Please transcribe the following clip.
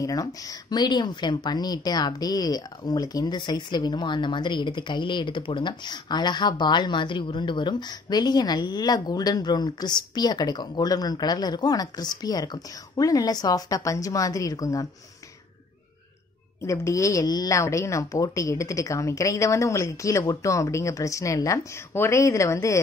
பண்ணிடணும். Medium flame பண்ணிவிட்டு அப்படியே உங்களுக்கு எந்த சைஸில் வேணுமோ அந்த மாதிரி எடுத்து கையிலே எடுத்து போடுங்க. அழகாக பால் மாதிரி உருண்டு வரும். வெளியே நல்லா கோல்டன் ப்ரௌன் கிறிஸ்பியாக கிடைக்கும். கோல்டன் ப்ரௌன் கலரில் இருக்கும், ஆனால் கிறிஸ்பியாக இருக்கும். உள்ளே நல்லா சாஃப்டாக பஞ்சு மாதிரி இருக்குங்க. இது அப்படியே எல்லா உடையும் நான் போட்டு எடுத்துட்டு காமிக்கிறேன். இதை வந்து உங்களுக்கு கீழே ஒட்டும் அப்படிங்கிற பிரச்சனை இல்லை. ஒரே இதில் வந்து.